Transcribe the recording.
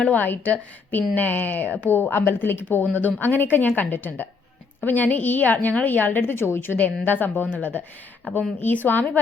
ആയിട്ട് പിന്നെ അമ്പലത്തിലേക്ക് പോകുന്നതും അങ്ങനെയൊക്കെ ഞാൻ കണ്ടിട്ടുണ്ട്. അപ്പം ഞങ്ങൾ ഇയാളുടെ അടുത്ത് ചോദിച്ചു ഇത് എന്താ സംഭവം എന്നുള്ളത്. അപ്പം ഈ സ്വാമി.